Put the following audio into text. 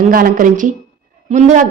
అలంకరించి ముందుగా.